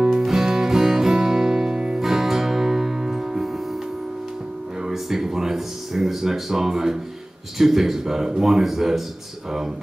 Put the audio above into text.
I always think of when I sing this next song, there's two things about it. One is that it's